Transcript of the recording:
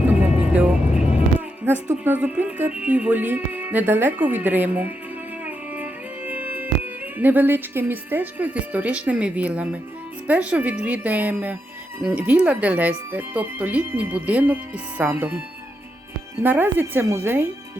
Відео. Наступна зупинка Тіволі, недалеко від Риму. Невеличке містечко з історичними вілами. Спершу відвідаємо Віла Делесте, тобто літній будинок із садом. Наразі це музей. І